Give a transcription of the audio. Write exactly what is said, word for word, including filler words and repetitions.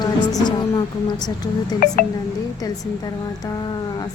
ఆ రోజు మాకు మరుసటి రోజు తెలిసిందండి. తెలిసిన తర్వాత.